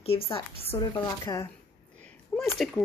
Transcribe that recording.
Gives that sort of like a almost a